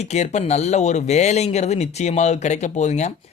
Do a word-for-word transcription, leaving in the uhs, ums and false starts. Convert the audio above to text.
ஏற்ப நல்ல ஒரு வேலைங்கிறது நிச்சயமாக கிடைக்க போகுதுங்க.